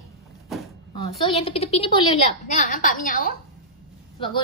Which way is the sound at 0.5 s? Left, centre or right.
Centre.